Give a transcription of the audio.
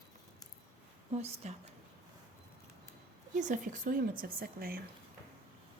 Ось так. І зафіксуємо це все клеєм.